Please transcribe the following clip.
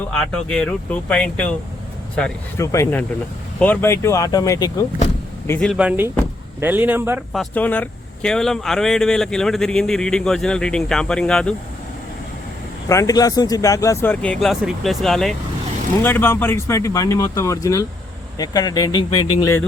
Auto gear, 2 point, sorry, 2 point అంటున్నా, 4x2 automatic, diesel బండి, Delhi number, first owner, కేవలం 67,000 kilometre తిరిగింది. Reading original, reading tampering కాదు. Front glass నుంచి బ్యాక్ గ్లాస్ వరకు ఏ గ్లాస్ రీప్లేస్ కాలే. ముంగటి బంపర్ ఇడిచిపెట్టి బండి మొత్తం ఒరిజినల్, ఎక్కడ డెంటింగ్ పెయింటింగ్ లేదు.